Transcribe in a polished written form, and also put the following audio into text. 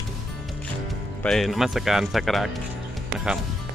ไปนมัสการสักการะ นะครับ